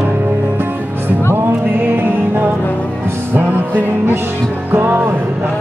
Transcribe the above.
Still holding on to something you should go.